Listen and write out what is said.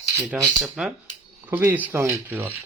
এটা হচ্ছে আপনার খুবই স্ট্রং একটি রড।